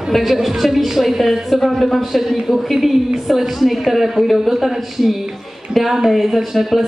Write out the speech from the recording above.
Takže už přemýšlejte, co vám doma v šatníku chybí, slečny, které půjdou do tanečních, dámy, začne ples.